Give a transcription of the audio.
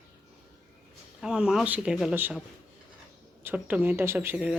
আমার মাও শিখে গেল সব, ছোট্ট মেয়েটা সব শিখে গেল।